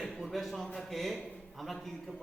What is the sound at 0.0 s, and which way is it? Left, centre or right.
A man's voice, centre.